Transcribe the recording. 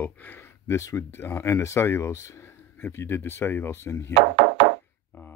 This would, and the cellulose, if you did the cellulose in here,